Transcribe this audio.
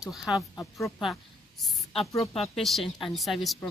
To have a proper patient and service provider.